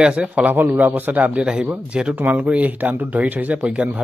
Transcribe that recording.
আছে, ফলাফল ওলোৱাৰ পাছতে আপডেট আহিব। যিহেতু তোমালোকৰ এই শিতানটোত ধৰি থৈছে প্ৰজ্ঞান।